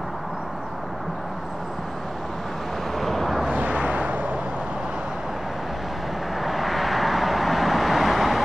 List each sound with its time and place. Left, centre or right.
3.0 s vehicle: centre
3.5 s vehicle: right
6.4 s vehicle: centre